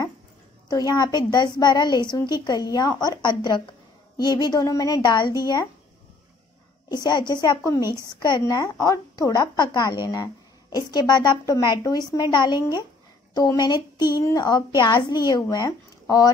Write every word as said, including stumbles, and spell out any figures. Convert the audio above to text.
तो यहाँ पे दस बारह लहसुन की कलियाँ और अदरक, ये भी दोनों मैंने डाल दिया है। इसे अच्छे से आपको मिक्स करना है और थोड़ा पका लेना है। इसके बाद आप टोमेटो इसमें डालेंगे। तो मैंने तीन प्याज लिए हुए हैं और।